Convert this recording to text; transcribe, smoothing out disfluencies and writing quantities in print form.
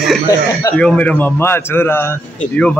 यो मेरा मामा छोरा, यो।